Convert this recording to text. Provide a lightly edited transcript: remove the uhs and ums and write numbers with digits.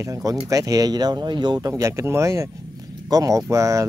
Còn như cái thìa gì đâu, nó vô trong vàng kinh mới có một.